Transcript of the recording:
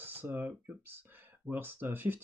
Worth 50.